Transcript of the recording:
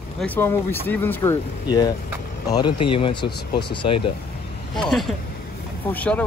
Next one will be Steven's group. Yeah. Oh, I don't think you meant supposed to say that. What? Foreshadowing.